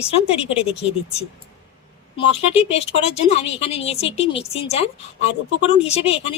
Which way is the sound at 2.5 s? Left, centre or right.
Centre.